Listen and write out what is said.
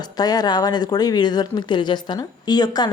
వస్తాయా రావా అనేది కూడా ఈ వీడియో ద్వారా మీకు తెలియజేస్తాను. ఈ యొక్క